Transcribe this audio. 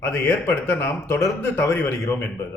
அதை ஏற்படுத்த நாம் தொடர்ந்து தவறி வருகிறோம் என்பது.